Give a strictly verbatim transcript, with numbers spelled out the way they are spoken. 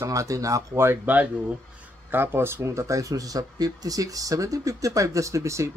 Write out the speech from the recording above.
Ang ating na acquired value. Tapos, kung tatimes mo siya sa fifty-six, seventeen fifty-five just to be safe.